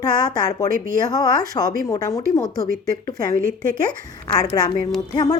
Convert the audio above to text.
তারপরে বিয়ে হওয়া সবই মোটামুটি মধ্যবিত্ত একটু ফ্যামিলির থেকে, আর গ্রামের মধ্যে আমার।